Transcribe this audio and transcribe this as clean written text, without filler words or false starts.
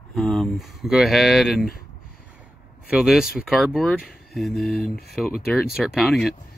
We'll go ahead and fill this with cardboard and then fill it with dirt and start pounding it.